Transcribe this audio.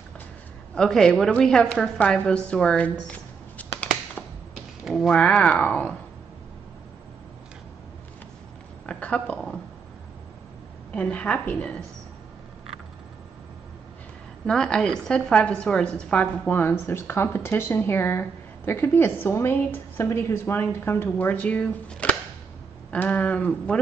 Okay, what do we have for Five of Swords? Wow. A couple. And happiness. Not, I said Five of Swords, it's Five of Wands. There's competition here. There could be a soulmate, somebody who's wanting to come towards you. What